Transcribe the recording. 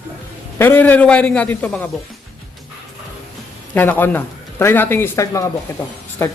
Pero i-rewiring natin to mga bok. Yan, naka-on na. Try natin i-start mga bok. Ito, start.